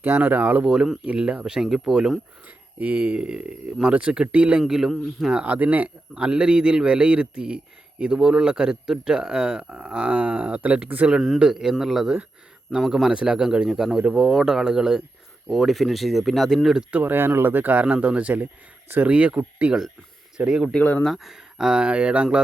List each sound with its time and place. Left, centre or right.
0.2 s speech: right
0.6 s a man's voice: centre
1.0 s a man's voice: right
1.6 s a man's voice: centre
2.7 s a man's voice: right
3.2 s a man's voice: centre
4.6 s a man's voice: centre
5.3 s a man's voice: right
11.1 s a man's voice: centre
16.9 s speech: right
17.8 s a man's voice: right
21.0 s a man's voice: centre; by 22.4 s right